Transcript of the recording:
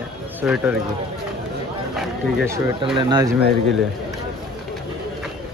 Sweater की। ठीक है, स्वेटर लेना अजमेर के लिए।